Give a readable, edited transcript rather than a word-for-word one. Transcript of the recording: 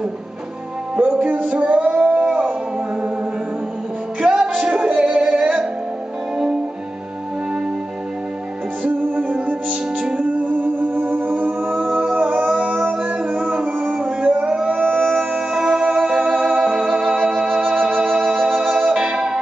Broke your throne, cut your hair, and through your lips you drew. Hallelujah.